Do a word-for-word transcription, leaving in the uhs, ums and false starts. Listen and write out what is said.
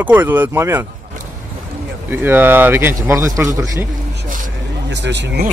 Какой в этот момент? Э, Викентий, можно использовать ручник? Если очень нужно.